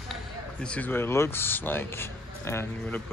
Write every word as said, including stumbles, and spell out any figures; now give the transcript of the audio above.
This is what it looks like, and we're gonna put